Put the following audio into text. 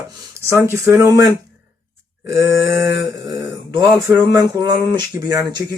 Sanki fenomen, doğal fenomen kullanılmış gibi yani çekici.